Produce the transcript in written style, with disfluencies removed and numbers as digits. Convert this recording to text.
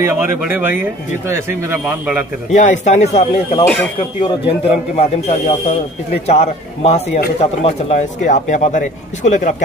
ये हमारे बड़े भाई हैं, ये तो ऐसे ही मेरा मान बढ़ाते रहते। यहाँ स्थानीय से आपने कला और संस्कृति और जैन धर्म के माध्यम से यहाँ पर पिछले 4 माह से यहाँ से चातुर्मास चल रहा है, इसके आप यहाँ पधारे, इसको लेकर आप क्या?